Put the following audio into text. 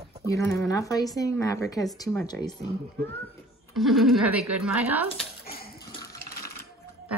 You don't have enough icing? Maverick has too much icing. Are they good, Miles?